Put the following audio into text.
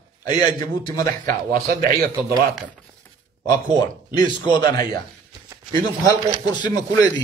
Ayaa Jabuuti madax ka ah. Waa 73. Waa kuwan liiskoodan hayaa. Idinku hal kursi ma ku leedihiin?